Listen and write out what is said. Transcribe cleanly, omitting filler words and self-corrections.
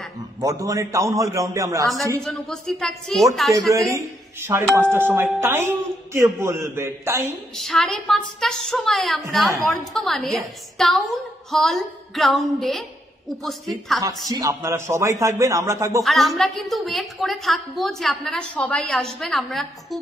বর্ধমানের town hall গ্রাউন্ডে আমরা আসছি। দুজন উপস্থিত থাকছি। 4 ফেব্রুয়ারি 5:30টার সময়। টাইম কে বলবে? টাইম 5:30টার সময় আমরা বর্ধমানে টাউন হল গ্রাউন্ডে উপস্থিত থাকছি। আপনারা সবাই থাকবেন, আমরা থাকবো। আর আমরা কিন্তু ওয়েট করে থাকবো যে আপনারা সবাই আসবেন। আমরা খুব